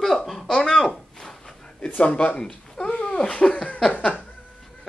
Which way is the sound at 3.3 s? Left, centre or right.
Left.